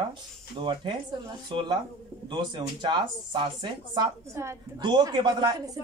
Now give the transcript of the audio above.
2 8 16, 2 से 49, 7 से 7, 2 के बदला।